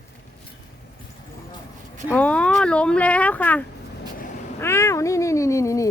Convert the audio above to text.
อ๋อล้มแล้วค่ะ อ้าว นี่นี่นี่นี่นี่